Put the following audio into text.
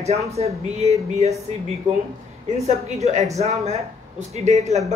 Exams है BA, BSc, BCom, इन सब की जो एग्ज़ाम है उसकी डेट लगभग।